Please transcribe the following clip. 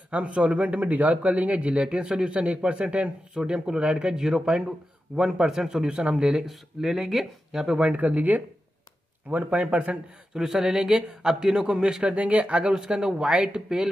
हम सॉल्वेंट में डिजॉल्व कर लेंगे। जिलेटिन सॉल्यूशन 1% है, सोडियम क्लोराइड का 0.1% सॉल्यूशन हम ले लेंगे। यहाँ पे वाइंड कर लीजिए, 1% सॉल्यूशन ले लेंगे। अब तीनों को मिक्स कर देंगे। अगर उसके अंदर वाइट पेल